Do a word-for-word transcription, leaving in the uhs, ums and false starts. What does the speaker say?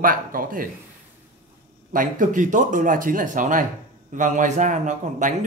Bạn có thể đánh cực kỳ tốt đôi loa chín không sáu này, và ngoài ra nó còn đánh.